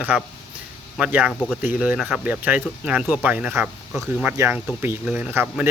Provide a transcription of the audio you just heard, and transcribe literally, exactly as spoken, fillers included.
นะครับ มัดยางปกติเลยนะครับ แบบใช้งานทั่วไปนะครับ ก็คือมัดยางตรงปีกเลยนะครับไม่ได้